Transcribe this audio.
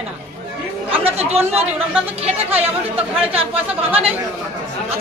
আমরা তো জন্মজুর, আমরা তো খেটে খাই, আমাদের তো ঘরে চার পয়সা ভাঙা নেই।